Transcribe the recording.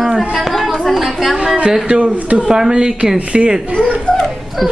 Sacándonos en la cámara. So tu family can see it.